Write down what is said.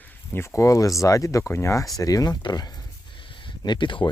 Ніколи ззаді до коня все рівно не підходь.